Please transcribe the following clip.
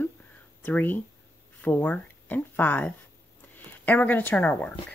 3, 4, and 5. And we're going to turn our work.